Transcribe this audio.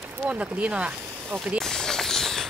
Phone da kadi na. O kadi.